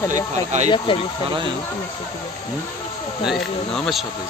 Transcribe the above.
Намешавад.